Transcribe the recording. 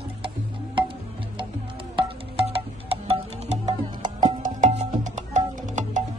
(no speech)